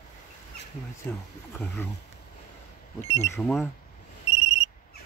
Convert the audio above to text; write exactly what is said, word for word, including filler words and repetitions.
Давайте я вам покажу. Вот нажимаю.